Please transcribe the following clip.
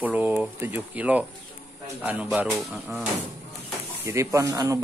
Kilo anu baru. Jadi pan anu.